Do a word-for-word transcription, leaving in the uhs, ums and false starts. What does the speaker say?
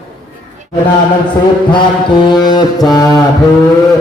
นานั้นสิบพันกีบสาธุ.